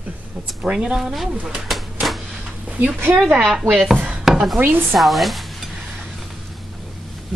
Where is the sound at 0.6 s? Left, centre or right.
Centre.